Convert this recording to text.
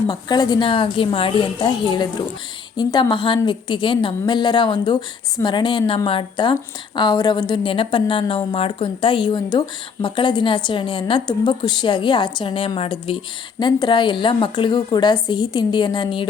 ಮಕ್ಕಳ ದಿನ ಆಗಿ ಮಾಡಿ ಅಂತ ಹೇಳಿದ್ರು. ಇಂಥ ಮಹಾನ್ ವ್ಯಕ್ತಿಗೆ ನಮ್ಮೆಲ್ಲರ ಒಂದು ಸ್ಮರಣೆಯನ್ನು ಮಾಡ್ತಾ, ಅವರ ಒಂದು ನೆನಪನ್ನು ನಾವು ಮಾಡ್ಕೊತ ಈ ಒಂದು ಮಕ್ಕಳ ದಿನಾಚರಣೆಯನ್ನು ತುಂಬ ಖುಷಿಯಾಗಿ ಆಚರಣೆ ಮಾಡಿದ್ವಿ. ನಂತರ ಎಲ್ಲ ಮಕ್ಕಳಿಗೂ ಕೂಡ ಸಿಹಿ ತಿಂಡಿಯನ್ನು.